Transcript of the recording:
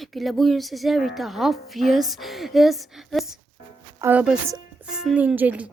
Gülle bugün sizlerle birlikte Hot Wheels arabasını inceleyeceğiz.